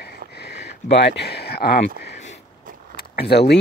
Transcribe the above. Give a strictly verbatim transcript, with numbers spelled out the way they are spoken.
But um, the leaves